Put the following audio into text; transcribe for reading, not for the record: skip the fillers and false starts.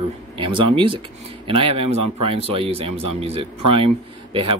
Amazon Music. And I have Amazon Prime, so I use Amazon Music Prime. They have